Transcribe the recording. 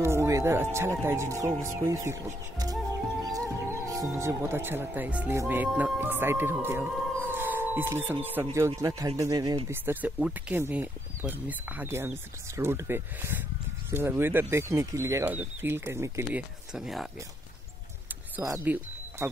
Weather अच्छा लगता है जिनको उसको ही फील होगा। तो मुझे बहुत अच्छा लगता है, इसलिए मैं इतना एक्साइटेड हो गया हूँ। इसलिए समझो इतना ठंड में मैं बिस्तर से उठ के मैं ऊपर मिस आ गया मिस रोड पे वेदर देखने के लिए और फील करने के लिए, तो मैं आ गया। सो आप भी।